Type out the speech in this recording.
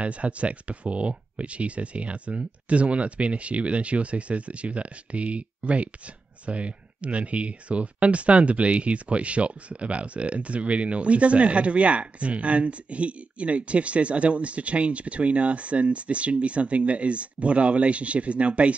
has had sex before, which he says he hasn't. Doesn't want that to be an issue, but then she also says that she was actually raped. So, and then he sort of, understandably, he's quite shocked about it and doesn't really know what to say. He doesn't know how to react. And he, you know, Tiff says, I don't want this to change between us, and this shouldn't be something that is what our relationship is now based